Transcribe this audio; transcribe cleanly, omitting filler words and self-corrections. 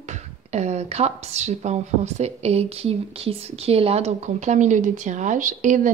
Cups, je sais pas en français, et qui est là, donc en plein milieu des tirages, et The.